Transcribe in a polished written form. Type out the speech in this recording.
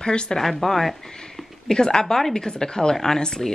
Purse that I bought, because I bought it because of the color, honestly.